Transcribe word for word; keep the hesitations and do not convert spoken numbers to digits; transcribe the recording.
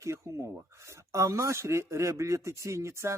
Яких умовах. А в наші ре- реабілітаційні центри.